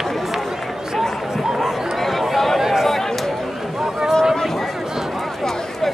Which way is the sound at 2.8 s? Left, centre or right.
Centre.